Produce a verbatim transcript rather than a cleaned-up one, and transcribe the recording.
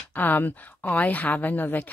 Um, I have another